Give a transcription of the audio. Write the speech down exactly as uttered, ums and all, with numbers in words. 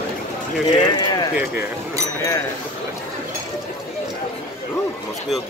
Here, here, here, here. Yeah. Ooh, I'm gonna spill.